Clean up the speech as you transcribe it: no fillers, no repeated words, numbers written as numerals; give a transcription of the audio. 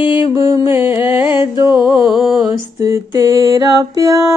में दोस्त तेरा प्यार।